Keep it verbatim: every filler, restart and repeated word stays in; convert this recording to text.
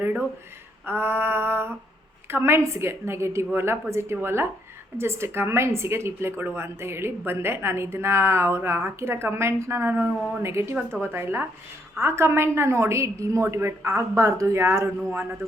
ಎರಡು ಕಮೆಂಟ್ಸ್ಗೆ, ನೆಗೆಟಿವ್ ಅಲ್ಲ, ಪಾಸಿಟಿವ್ ಅಲ್ಲ, ಜಸ್ಟ್ ಕಮೆಂಟ್ಸಿಗೆ ರಿಪ್ಲೈ ಕೊಡುವ ಅಂತ ಹೇಳಿ ಬಂದೆ ನಾನು. ಇದನ್ನು ಅವ್ರು ಹಾಕಿರೋ ಕಮೆಂಟ್ನ ನಾನು ನೆಗೆಟಿವ್ ಆಗಿ ತೊಗೋತಾ ಇಲ್ಲ. ಆ ಕಮೆಂಟ್ನ ನೋಡಿ ಡಿಮೋಟಿವೇಟ್ ಆಗಬಾರ್ದು ಯಾರೂ ಅನ್ನೋದು.